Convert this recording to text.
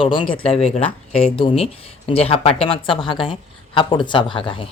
तोडून घेतला आहे वेगळा. हे दोन्ही म्हणजे हा पाठीमागचा भाग आहे, हा पुढचा भाग आहे.